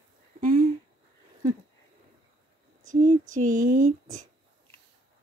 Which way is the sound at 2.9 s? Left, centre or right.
Right.